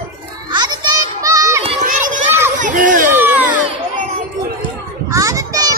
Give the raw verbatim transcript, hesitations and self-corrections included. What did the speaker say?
Aditya Iqbal. Aditya.